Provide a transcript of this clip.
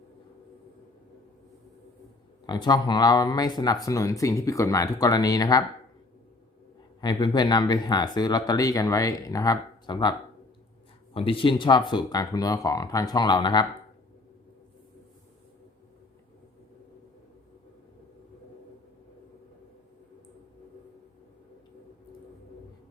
ทางช่องของเราไม่สนับสนุนสิ่งที่ผิดกฎหมายทุกกรณีนะครับ ให้เพื่อนๆนำไปหาซื้อลอตเตอรี่กันไว้นะครับสำหรับ คนที่ชื่นชอบสูตรการคำนวณของทางช่องเรานะครับ